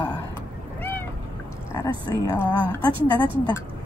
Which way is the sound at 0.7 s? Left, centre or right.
Centre.